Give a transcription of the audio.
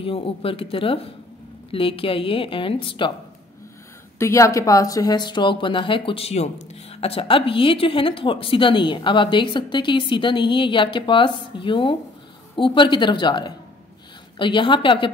यूं ऊपर की तरफ लेके आइए एंड स्टॉप। तो ये आपके पास जो है स्ट्रोक बना है कुछ यूं। अच्छा, अब ये जो है ना सीधा नहीं है। अब आप देख सकते हैं कि ये सीधा नहीं है, ये आपके पास यूं ऊपर की तरफ जा रहा है और यहाँ पे आपके।